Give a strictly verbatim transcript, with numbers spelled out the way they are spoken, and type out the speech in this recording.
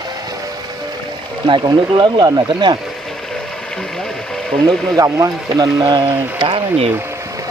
Này con nước lớn lên nè tính nha. Con nước nó gông á cho nên cá nó nhiều.